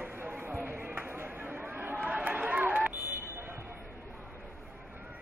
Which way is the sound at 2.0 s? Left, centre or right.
Right.